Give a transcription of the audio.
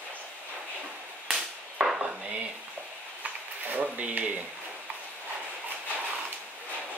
อันนี้ รสดี